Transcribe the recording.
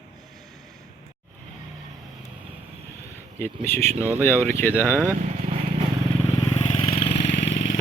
73 nolu yavru kedi ha.